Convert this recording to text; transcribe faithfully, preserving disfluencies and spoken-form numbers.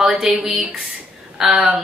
Holiday weeks. Um,